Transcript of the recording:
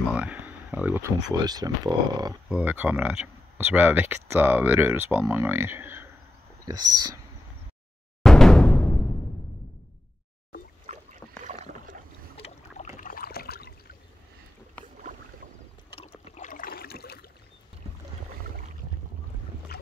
Det. Jeg hadde gått tom for strøm på det kameraet her. Og så ble jeg vekt av Rørosbanen mange ganger. Yes.